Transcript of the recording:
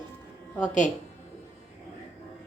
Okay.